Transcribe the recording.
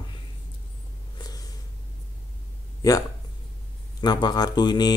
Ya, kenapa kartu ini